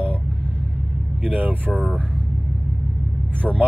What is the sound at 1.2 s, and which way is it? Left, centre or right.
Speech, right.